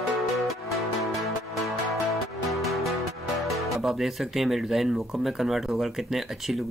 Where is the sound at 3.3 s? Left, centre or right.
Centre.